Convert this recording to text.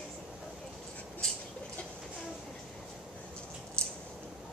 Okay. Okay.